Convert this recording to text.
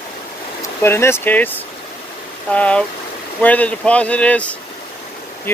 But in this case, where the deposit is, you